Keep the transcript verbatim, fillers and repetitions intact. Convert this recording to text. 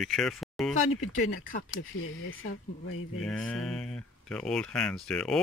Be careful. We've only been doing it a couple of years, haven't we? These, um... Yeah, they're old hands there.